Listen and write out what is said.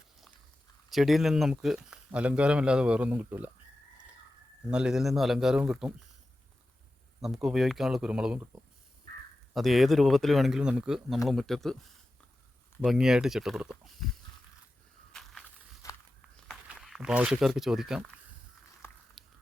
ചെടിയിൽ നിന്ന് നമുക്ക് അലങ്കാരമല്ലാതെ വേറൊന്നും കിട്ടില്ല. എന്നാൽ ഇതിൽ നിന്ന് അലങ്കാരവും കിട്ടും, നമുക്ക് ഉപയോഗിക്കാനുള്ള കുരുമുളകും കിട്ടും. അത് ഏത് രൂപത്തിൽ വേണമെങ്കിലും നമുക്ക് നമ്മളെ മുറ്റത്ത് ഭംഗിയായിട്ട് ചിട്ടപ്പെടുത്താം. അപ്പോൾ ആവശ്യക്കാർക്ക് ചോദിക്കാം.